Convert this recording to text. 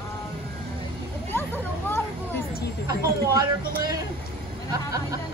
It feels like a water balloon. His teeth are A water balloon.